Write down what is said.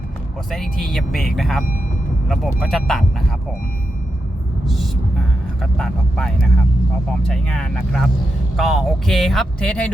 กดเซตอีกทีเหยียบเบรกนะครับ ระบบก็จะตัดนะครับผม ก็ตัดออกไปนะครับ ก็พร้อมใช้งานนะครับ ก็โอเคครับ test ให้